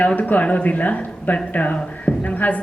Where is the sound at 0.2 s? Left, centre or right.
Left.